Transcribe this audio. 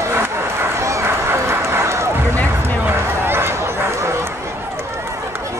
Your next meal is real food.